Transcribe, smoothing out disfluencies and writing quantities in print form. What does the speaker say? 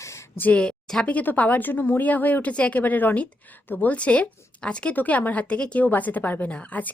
যে ঝাঁপিকে তো পাওয়ার জন্য মরিয়া হয়ে উঠেছে একেবারে রনিত। তো বলছে আজকে তোকে আমার হাত থেকে কেউ বাঁচাতে পারবে না, আজ।